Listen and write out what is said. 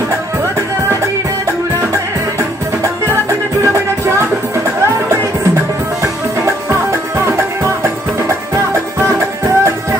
Tiɣratin a tulawin akka.